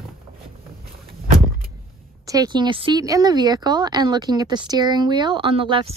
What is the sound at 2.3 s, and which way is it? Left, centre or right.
Speech, centre.